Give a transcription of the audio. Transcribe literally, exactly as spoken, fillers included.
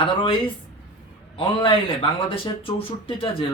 Otherwise অনলাইনে বাংলাদেশের চৌষট্টিটা জেলা।